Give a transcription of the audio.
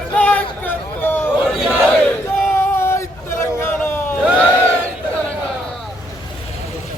నాయకత్వం! జై తెలంగాణ!